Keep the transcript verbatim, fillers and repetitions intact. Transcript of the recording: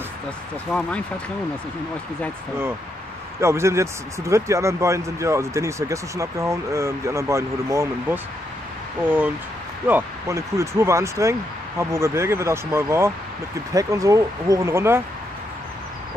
Das, das war mein Vertrauen, das ich in euch gesetzt habe. Ja. Ja, wir sind jetzt zu dritt, die anderen beiden sind ja, also Danny ist ja gestern schon abgehauen, ähm, die anderen beiden heute Morgen mit dem Bus. Und ja, war eine coole Tour, war anstrengend. Harburger Berge, wer da schon mal war, mit Gepäck und so, hoch und runter.